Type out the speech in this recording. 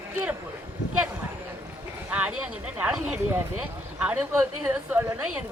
கீரை போடு, கேட்க மாட்டேங்கிறாங்க. நான் அடியாங்கிட்ட நிலம் கிடையாது, அனுபவத்தை இதை சொல்லணும். எனக்கு.